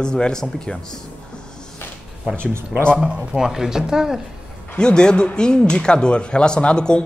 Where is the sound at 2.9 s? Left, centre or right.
Right.